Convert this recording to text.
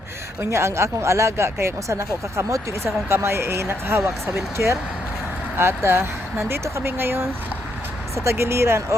Unya ang akong alaga kay ang usa nako kakamot, yung isa kong kamay ay nakahawak sa wheelchair. At nandito kami ngayon sa tagiliran.